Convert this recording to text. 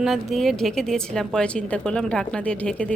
দিয়ে ঢেকে দিয়েছিলাম, পরে চিন্তা করলাম ঢাকনা দিয়ে ঢেকে।